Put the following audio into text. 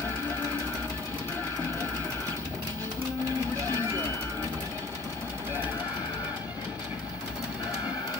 Heavy machine gun.